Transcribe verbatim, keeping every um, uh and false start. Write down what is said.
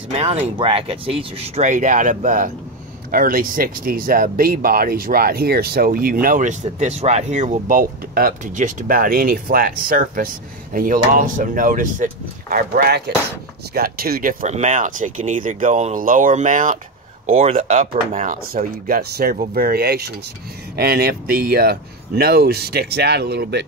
Mounting brackets, these are straight out of uh, early sixties uh, B-bodies right here. So you notice that this right here will bolt up to just about any flat surface. And you'll also notice that our brackets, it's got two different mounts. It can either go on the lower mount or the upper mount. So you've got several variations. And if the uh, nose sticks out a little bit